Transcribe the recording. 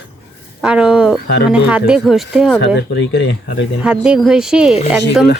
আরো মানে হাত দিয়ে ঘষতে হবে, হাত দিয়ে ঘষে একদম।